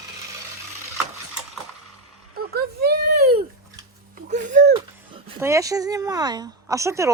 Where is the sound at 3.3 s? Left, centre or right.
Centre.